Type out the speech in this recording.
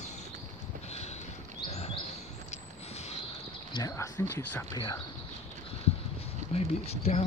Yeah, I think it's up here. Maybe it's down.